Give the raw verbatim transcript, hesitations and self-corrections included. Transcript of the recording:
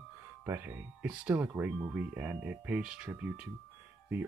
But hey, it's still a great movie and it pays tribute to the